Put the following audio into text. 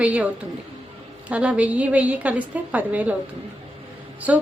1000 అవుతుంది. అలా 1000 1000 కలిస్తే 10,000 అవుతుంది. సో